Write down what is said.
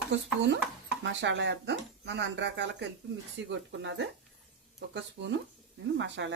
ఒక స్పూను మసాలా వేద్దాం. మనం అన్ని రకాల కలిపి మిక్సీ కొట్టుకున్నదే ఒక స్పూను నేను మసాలా.